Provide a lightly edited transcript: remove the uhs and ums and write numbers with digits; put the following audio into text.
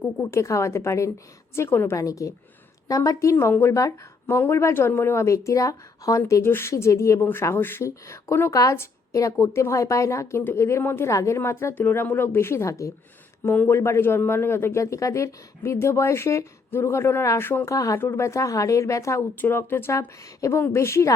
কুকুরকে খাওয়াতে পারেন, যে কোনো প্রাণীকে। নাম্বার 3, মঙ্গলবার। মঙ্গলবার জন্ম নেওয়া ব্যক্তিরা হন তেজস্বী, জেদি এবং সাহসী। কোনো কাজ এরা করতে ভয় পায় না, কিন্তু এদের মধ্যে রাগের মাত্রা তুলনামূলক বেশি থাকে। মঙ্গলবারে জন্মানো জাতক জাতিকাদের বৃদ্ধ বয়সে দুর্ঘটনার আশঙ্কা, হাঁটুর ব্যথা, হাড়ের ব্যথা, উচ্চ রক্তচাপ এবং বেশি।